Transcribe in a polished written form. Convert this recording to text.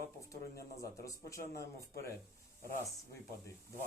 Повторення назад. Розпочинаємо вперед. Раз, випади, два.